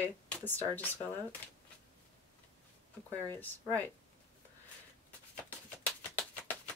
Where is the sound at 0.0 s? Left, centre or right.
Centre.